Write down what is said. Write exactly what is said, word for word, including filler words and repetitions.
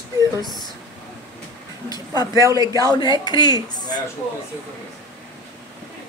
Deus. Que papel legal, né, Cris? É, acho que eu conheci outra vez.